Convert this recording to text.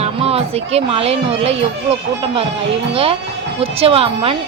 அமாவாசைக்கு மலையனூரில் எவ்வளோ கூட்டம் பாருங்கள். இவங்க உற்சவ அம்மன்.